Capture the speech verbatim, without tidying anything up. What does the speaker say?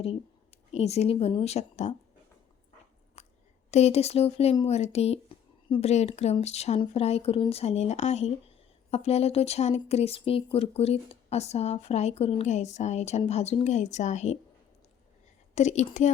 Easily बनवू शकता. तर इथे स्लो फ्लेमवरती ब्रेड क्रम्स छान फ्राय करून झालेला आहे. आपल्याला तो छान क्रिस्पी कुरकुरीत असा फ्राय करून घ्यायचा आहे, छान भाजून घ्यायचा आहे. तर इथे.